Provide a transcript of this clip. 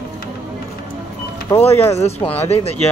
Probably go this one. I think that, yeah,